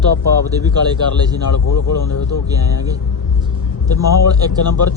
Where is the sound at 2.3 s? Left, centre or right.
Centre.